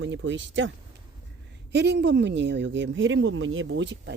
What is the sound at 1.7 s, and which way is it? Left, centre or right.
Speech, right.